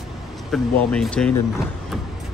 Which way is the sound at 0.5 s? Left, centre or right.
Centre.